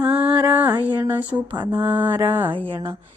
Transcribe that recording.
Narayana Shubhanarayana.